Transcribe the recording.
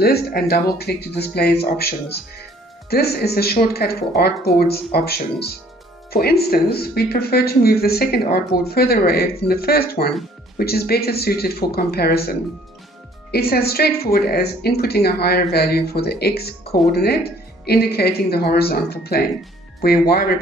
List and double-click to display its options. This is a shortcut for artboard's options. For instance, we prefer to move the second artboard further away from the first one, which is better suited for comparison. It's as straightforward as inputting a higher value for the x coordinate, indicating the horizontal plane, where y